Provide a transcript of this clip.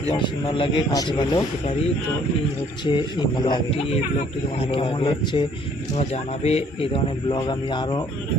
যেমন সুন্দর লাগে, কাঁচগুলো। আশীর্বাদ পেতে পারি। তো এই হচ্ছে এই ব্লগটি। এই ব্লগটি তোমাদের কেমন লাগছে তোমরা জানাবে। এই ধরনের ব্লগ আমি আরও।